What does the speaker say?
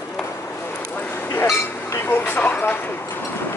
Yeah, he walks off laughing.